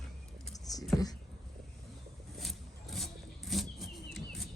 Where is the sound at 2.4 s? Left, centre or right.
Centre.